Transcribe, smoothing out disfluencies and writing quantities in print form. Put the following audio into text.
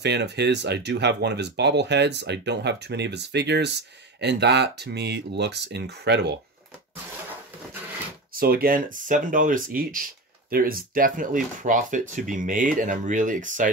Fan of his. I do have one of his bobbleheads. I don't have too many of his figures, and that to me looks incredible. So again, $7 each. There is definitely profit to be made, and I'm really excited.